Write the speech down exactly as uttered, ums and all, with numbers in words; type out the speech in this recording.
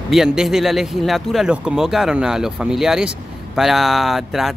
Bien, desde la legislatura los convocaron a los familiares para tratar.